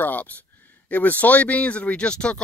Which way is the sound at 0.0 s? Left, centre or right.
Left.